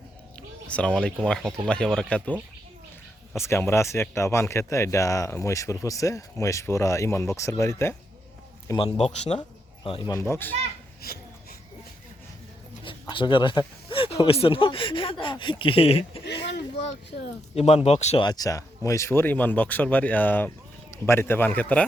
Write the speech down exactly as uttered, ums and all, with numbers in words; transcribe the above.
আসসালামু আলাইকুম রহমতুল্লাহি বারাকাতু। আজকে আমরা আছি একটা পান খেতে, এটা মহেশপুর পড়ছে, মহেশপুর আহ, ইমান বক্সের বাড়িতে। ইমান বক্স না, হ্যাঁ, ইমান বক্স। আসলে হয়েছে না কি? ইমান বক্স। আচ্ছা, মহেশপুর ইমান বক্সর বাড়ি, আহ, বাড়িতে পান খেতরা।